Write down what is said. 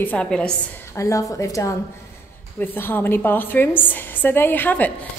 Fabulous. I love what they've done with the Harmony bathrooms. So there you have it.